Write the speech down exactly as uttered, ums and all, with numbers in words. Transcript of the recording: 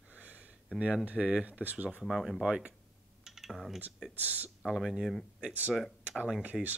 In the end here, this was off a mountain bike, and it's aluminium, it's a Allen key.